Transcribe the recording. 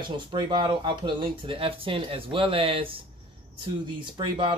Spray bottle. I'll put a link to the F10 as well as to the spray bottle.